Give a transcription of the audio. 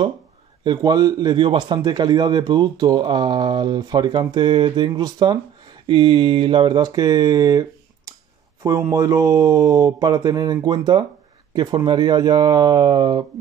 El cual le dio bastante calidad de producto al fabricante de Ingolstadt, y la verdad es que fue un modelo para tener en cuenta que formaría ya